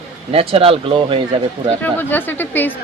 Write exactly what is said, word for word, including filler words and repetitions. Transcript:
Natural glow হয়ে যাবে পুরো আপনার। এটার উপর জাস্ট একটা ফেস।